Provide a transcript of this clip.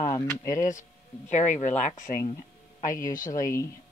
It is very relaxing. I usually